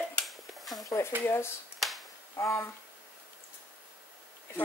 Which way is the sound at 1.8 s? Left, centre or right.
Centre.